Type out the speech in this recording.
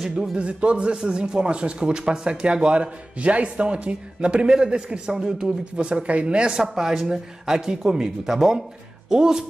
De dúvidas e todas essas informações que eu vou te passar aqui agora já estão aqui na primeira descrição do YouTube, que você vai cair nessa página aqui comigo, tá bom? Os